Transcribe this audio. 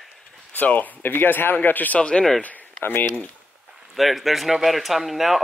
So if you guys haven't got yourselves entered, I mean, there's no better time than now.